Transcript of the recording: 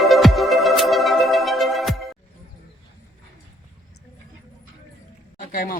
काय?